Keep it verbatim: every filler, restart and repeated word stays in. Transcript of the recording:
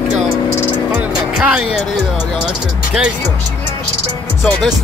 Yo, turning that cayenne either, yo, that shit gangster. So this.